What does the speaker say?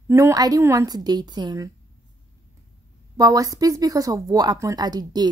No, I didn't want to date him. But I was pissed because of what happened at the date.